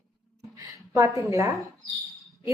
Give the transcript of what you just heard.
பாத்தீங்களா?